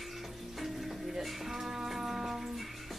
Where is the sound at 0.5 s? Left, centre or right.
Centre.